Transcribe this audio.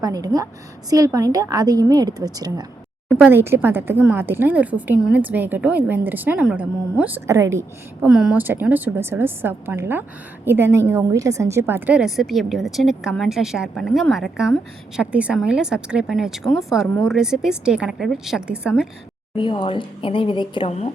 பண்ணிவிடுங்க. சீல் பண்ணிவிட்டு அதையுமே எடுத்து வச்சுருங்க. இப்போ அதை இட்லி பாத்திரத்துக்கு மாற்றிடலாம். இது ஒரு 15 மினிட்ஸ் வேகட்டும். இது வெந்துருச்சுன்னா நம்மளோட மோமோஸ் ரெடி. இப்போ மோமோஸ் சட்னியோட சுட சுட சர்வ் பண்ணலாம். இதை நீங்கள் உங்கள் வீட்டில் செஞ்சு பார்த்துட்டு ரெசிபி எப்படி வந்துச்சு எனக்கு கமெண்ட்டில் ஷேர் பண்ணுங்கள். மறக்காமல் சக்தி சமையலை சப்ஸ்கிரைப் பண்ணி வச்சுக்கோங்க. For more recipes stay connected with Sakthi Samayal. We all எதை விதைக்கிறோமோ.